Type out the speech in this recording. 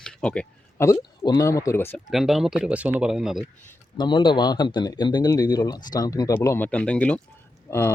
Okay, അത് ഒന്നാമത്തെ ഒരു വശം. രണ്ടാമത്തെ ഒരു വശം എന്ന് പറയുന്നത്, നമ്മളുടെ വാഹനത്തിന് എന്തെങ്കിലും രീതിയിലുള്ള സ്റ്റാർട്ടിങ് ട്രബിളോ മറ്റെന്തെങ്കിലും.